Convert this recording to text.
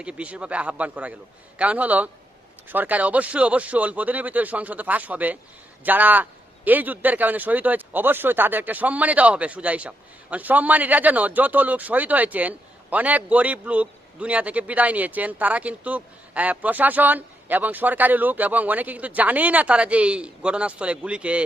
বিশেষভাবে আহ্বান করা গেল। কারণ হলো সরকার অবশ্যই অবশ্যই অল্প দিনের ভিতরে সংসদে ফাঁস হবে, যারা এই যুদ্ধের কারণে শহীদ হয়েছে অবশ্যই তাদের একটা সম্মানী দেওয়া হবে, সোজা হিসাব। সম্মানীরা যেন যত লোক শহীদ হয়েছেন, অনেক গরিব লোক দুনিয়া থেকে বিদায় নিয়েছেন, তারা কিন্তু প্রশাসন এবং সরকারি লোক এবং অনেকে কিন্তু জানেই না তারা যে এই ঘটনাস্থলে গুলিকে।